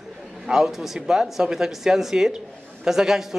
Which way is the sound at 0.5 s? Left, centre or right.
Centre.